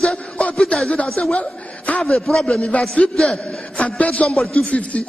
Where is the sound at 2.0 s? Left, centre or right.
Centre.